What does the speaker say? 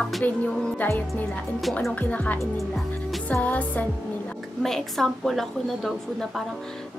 Rin yung diet nila and kung anong kinakain nila sa scent nila. May example ako na dog food na parang